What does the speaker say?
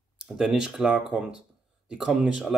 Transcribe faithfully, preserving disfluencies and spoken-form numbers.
der nicht klarkommt. Die kommen nicht allein.